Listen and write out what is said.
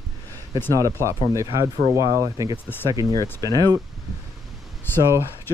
It's not a platform they've had for a while. I think it's the second year it's been out. So